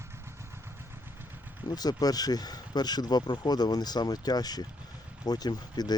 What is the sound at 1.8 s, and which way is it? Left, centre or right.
Speech, left.